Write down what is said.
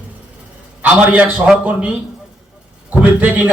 আমারই এক সহকর্মী খুবই ত্যাগী।